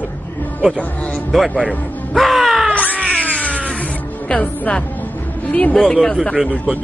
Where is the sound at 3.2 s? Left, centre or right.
Left.